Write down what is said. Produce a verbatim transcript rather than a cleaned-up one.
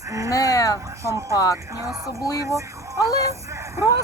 Не компактні особливо, але просто.